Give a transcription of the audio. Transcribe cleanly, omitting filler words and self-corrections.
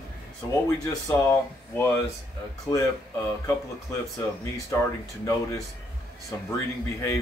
So what we just saw was a couple of clips of me starting to notice some breeding behavior.